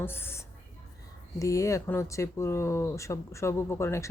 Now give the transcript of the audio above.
দিয়ে এখন হচ্ছে পুরো সব উপকরণ একসাথে।